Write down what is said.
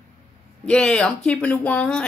Yeah, I'm keeping it 100.